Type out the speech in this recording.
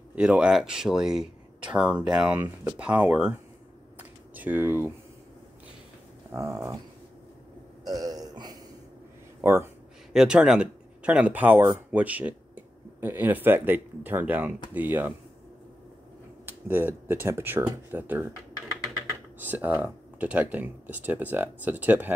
It'll actually turn down the power to or it'll turn down the power, which in effect they turn down the temperature that they're detecting this tip is at. So the tip